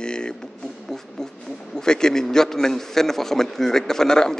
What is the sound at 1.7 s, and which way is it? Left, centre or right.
A man's voice, centre.